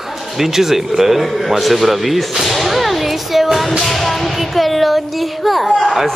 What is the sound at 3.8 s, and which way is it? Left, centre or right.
Music, centre.